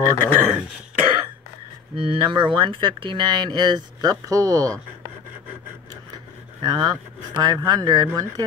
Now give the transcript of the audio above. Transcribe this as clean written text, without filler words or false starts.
Number 159 is the pool. Yeah, 500. Wouldn't that